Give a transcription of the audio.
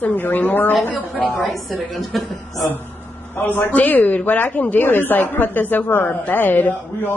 Dream World. I feel pretty great sitting under this. I was like, dude, what I can do is like put this over our bed.